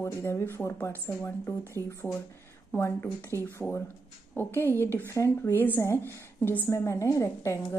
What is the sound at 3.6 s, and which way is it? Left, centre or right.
Speech, centre.